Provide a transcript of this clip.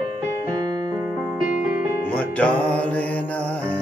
My darling, I.